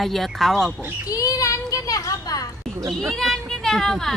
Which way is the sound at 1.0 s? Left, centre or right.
Left.